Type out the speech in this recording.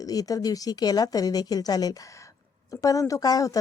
इतर दिवशी केला तरी देखील चालेल. परंतु काय होतं?